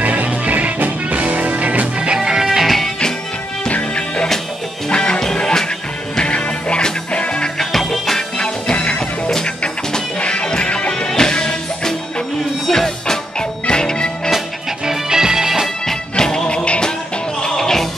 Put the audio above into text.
Dance to the music all night long.